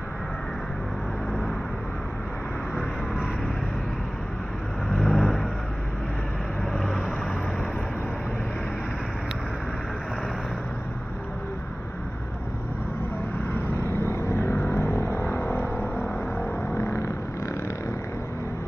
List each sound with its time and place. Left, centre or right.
4.8 s vehicle: centre
6.7 s vehicle: centre
13.9 s a sound: left
16.7 s vehicle: left